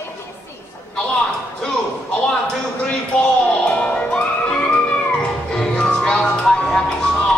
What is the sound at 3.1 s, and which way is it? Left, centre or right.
Music, left.